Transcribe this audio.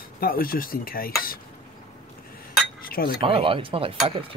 That was just in case. Let's try the Smell alright. It smells like faggots to